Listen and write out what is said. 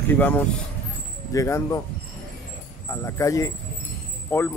Aquí vamos llegando a la calle Olmo.